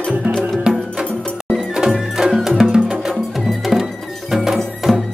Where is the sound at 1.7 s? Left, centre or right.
Centre.